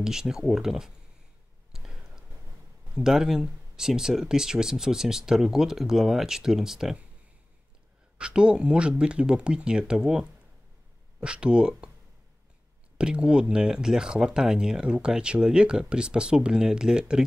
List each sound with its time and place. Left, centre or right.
0.0 s speech: centre
1.7 s a sound: centre
2.9 s speech: centre
8.2 s speech: centre
12.9 s speech: centre